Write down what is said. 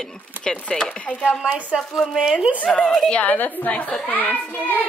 Can't say it. I got my supplements. Oh, yeah, that's nice supplements.